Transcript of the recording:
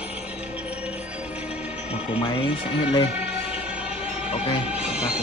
Một cỗ máy sẽ hiện lên. Ok, chúng ta.